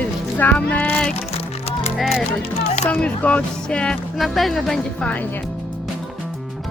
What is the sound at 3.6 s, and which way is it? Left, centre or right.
Music, left.